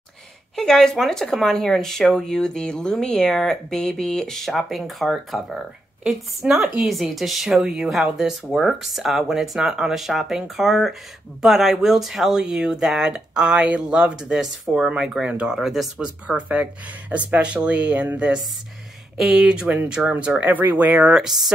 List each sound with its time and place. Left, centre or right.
0.6 s speech: centre
16.0 s speech: centre
19.1 s speech: centre; by 21.2 s right
21.2 s speech: centre